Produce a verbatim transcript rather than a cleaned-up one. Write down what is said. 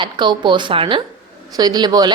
കൗ pose ആണ്. So ഇതിൽ പോലെ.